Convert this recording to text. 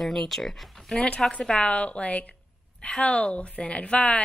Nature. And then it talks about like health and advice.